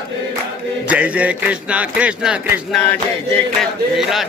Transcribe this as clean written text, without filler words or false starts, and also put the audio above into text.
Jai Jai Krishna Krishna Krishna Jai Jai Krishna.